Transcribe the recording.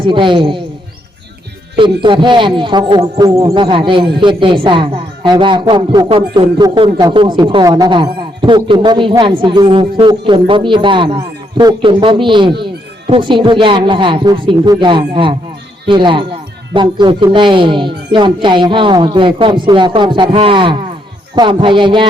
สิได้ เป็นตัวแทนขององค์ปู่เนาะค่ะได้เฮ็ดได้สร้างให้ว่าความทุกข์ความจนทุกคนก็คงสิพอเนาะค่ะทุกข์จนบ่มีเฮือนสิอยู่ทุกข์จนบ่มีบ้านทุกข์จนบ่มีทุกสิ่งทุกอย่างนะคะทุกสิ่งทุกอย่างค่ะนี่แหละบังเกิดขึ้นได้ย้อนใจเฮาด้วยความเชื่อความศรัทธา ความพยายาม